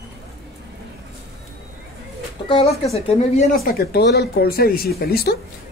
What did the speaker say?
Toca dejarlas que se queme bien hasta que todo el alcohol se disipe, ¿listo?